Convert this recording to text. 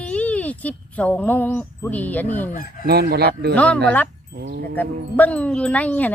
12 โมงผู้ดีอันนี้ นอนบ่หลับเดือน นอนบ่หลับ โอ้ แล้วก็เบิ่งอยู่ในหั่น.